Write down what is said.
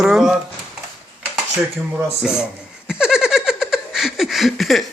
Çekin burası selamı.